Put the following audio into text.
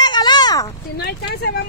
Hágala. Si no alcanza, vamos.